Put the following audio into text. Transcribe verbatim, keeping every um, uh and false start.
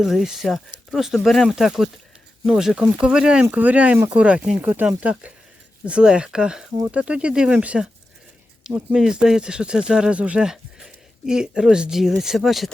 Просто беремо так от ножиком, ковиряємо, ковиряємо акуратненько там так злегка. От, а тоді дивимося. От мені здається, що це зараз вже і розділиться. Бачите?